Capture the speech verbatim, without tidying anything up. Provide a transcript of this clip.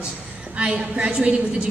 I um, graduated with a degree.